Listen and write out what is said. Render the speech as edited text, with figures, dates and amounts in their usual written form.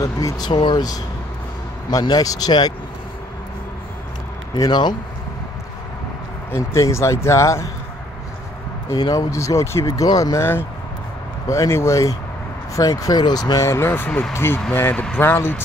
Be towards my next check, you know, and things like that. And, you know, we're just gonna keep it going, man. But anyway, Frank Kratos, man, learn from a geek, man. The Brown.